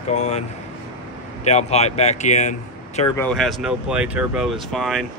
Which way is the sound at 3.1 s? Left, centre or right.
Centre.